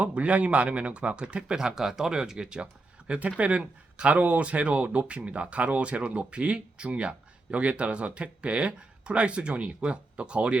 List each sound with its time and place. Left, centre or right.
0.0 s speech: right